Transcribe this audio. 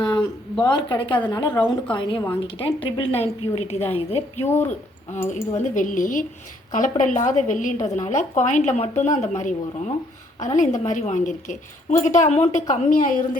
பார் கிடைக்காதனால round காயினே வாங்கிக்கிட்டேன். 999 purity தான் இது. Pure இது வந்து வெள்ளி, கலப்படம் இல்லாத வெள்ளின்றதுனால காயினில் மட்டும்தான் அந்த மாதிரி வரும். அதனால் இந்த மாதிரி வாங்கியிருக்கேன். உங்கள்கிட்ட அமௌண்ட்டு கம்மியாக இருந்து.